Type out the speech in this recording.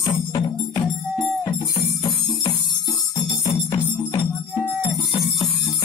(no speech)